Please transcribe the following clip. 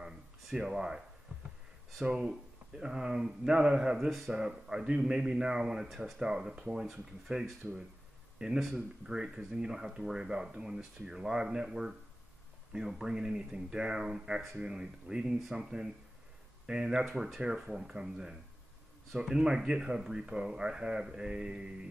CLI. So now that I have this set up, I do maybe now I want to test out deploying some configs to it. And this is great because then you don't have to worry about doing this to your live network, bringing anything down, accidentally deleting something. And that's where Terraform comes in. So in my GitHub repo, I have a